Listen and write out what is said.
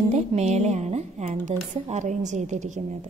മേലെയാണ് anthers arrange ചെയ്തിരിക്കുന്നത്.